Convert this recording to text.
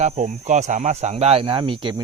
ครับผมก็สามารถสั่งได้นะมีเก็บ